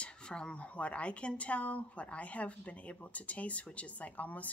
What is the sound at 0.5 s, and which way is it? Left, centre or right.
Speech, left.